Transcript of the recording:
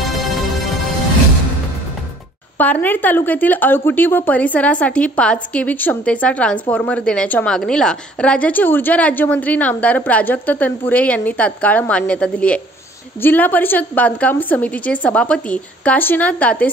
पारनेर तालुक्यातील अळकुटी व परिसरासाठी 5 केव्ही क्षमतेचा ट्रान्सफॉर्मर देण्याच्या मागणीला राज्याचे ऊर्जा राज्यमंत्री नामदार प्राजक्त तनपुरे यांनी तात्काळ मान्यता दिली आहे. जिल्हा परिषद बांधकाम समितीचे सभापती काशीनाथ दाते.